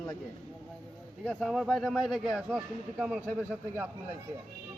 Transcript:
লাগে, ঠিক আছে? আমার বাইরে মাইরে গে স্বরাষ্ট্রমন্ত্রী কামাল সাহেবের সাথে গিয়ে হাত মিলাইছে।